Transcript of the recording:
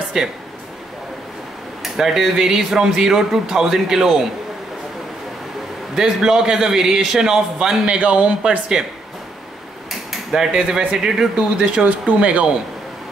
Step. That is varies from 0 to 1000 kilo ohm. This block has a variation of 1 megaohm per step. That is, if I set it to 2, this shows 2 mega ohm.